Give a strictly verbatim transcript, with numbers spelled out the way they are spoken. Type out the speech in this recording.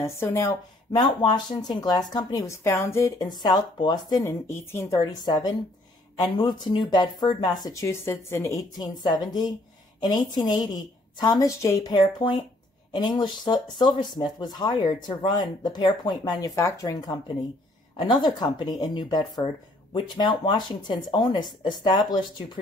So now, Mount Washington Glass Company was founded in South Boston in eighteen thirty-seven and moved to New Bedford, Massachusetts in eighteen seventy. In eighteen eighty, Thomas J. Pierpoint, an English silversmith, was hired to run the Pierpoint Manufacturing Company, another company in New Bedford, which Mount Washington's owners established to